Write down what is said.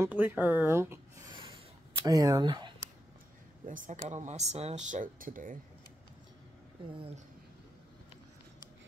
Simply Her. And yes, I got on my son's shirt today. And